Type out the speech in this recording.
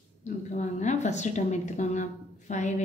இப்போ வாங்க, first term எடுத்துக்கோங்க. ஃபைவ்.